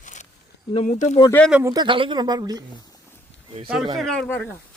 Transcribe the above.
இந்த முட்டை போட்டு இந்த முட்டை கலைக்கணும் மறுபடியும். விசிறாரு பாருங்க.